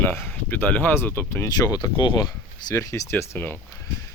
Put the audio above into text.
Педаль газу, тобто нічого такого сверхъестественного.